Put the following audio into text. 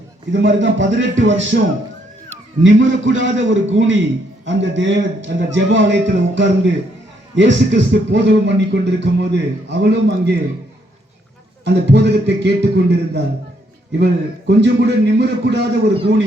இது மாதிரிதான் 18 வருஷம் நிமிரக்கூடாத ஒரு கூனி அந்த ஜெப ஆலயத்தில் உட்கார்ந்து இயேசு கிறிஸ்து போதகம் பண்ணி கொண்டிருக்கும் போது அவளும் அங்கே அந்த போதகத்தை கேட்டுக்கொண்டிருந்தாள். இவள் கொஞ்சம் கூட நிமிரக்கூடாத ஒரு கூனி.